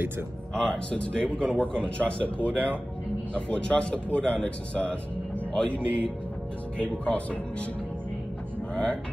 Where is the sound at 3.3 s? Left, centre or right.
Left.